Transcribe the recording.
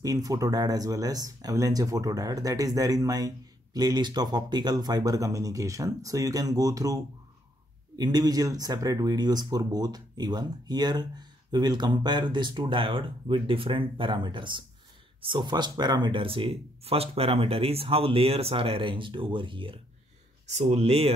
Pin photodiode as well as avalanche photodiode. That is there in my playlist of optical fiber communication. So you can go through individual separate videos for both. Even here we will compare these two diode with different parameters. So first parameter is how layers are arranged over here. So layer